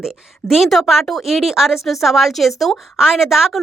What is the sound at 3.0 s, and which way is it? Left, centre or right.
Speech, centre.